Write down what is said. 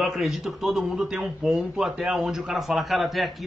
Eu acredito que todo mundo tem um ponto até onde o cara fala, cara, até aqui.